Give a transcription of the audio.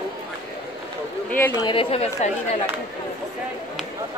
Lì è l'ingresso per salire alla cupola.